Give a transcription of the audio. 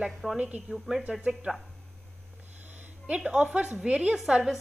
Electronic equipments, etc. It offers various services.